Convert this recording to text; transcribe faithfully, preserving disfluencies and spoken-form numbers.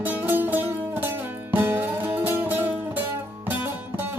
(no speech)